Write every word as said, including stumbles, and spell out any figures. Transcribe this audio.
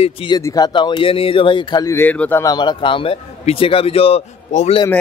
चीज़ें दिखाता हूँ। ये नहीं है जो भाई खाली रेट बताना हमारा काम है, पीछे का भी जो प्रॉब्लम है।